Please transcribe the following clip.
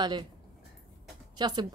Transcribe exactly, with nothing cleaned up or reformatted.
Сейчас ты